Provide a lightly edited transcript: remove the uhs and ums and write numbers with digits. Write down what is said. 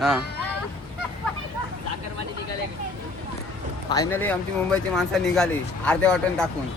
हा, फायनली आमची मुंबईची माणसं निघाली अर्ध्या वाटून टाकून.